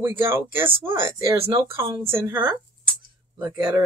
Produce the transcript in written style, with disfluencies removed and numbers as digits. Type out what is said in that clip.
We go. Guess what? There's no combs in her. Look at her.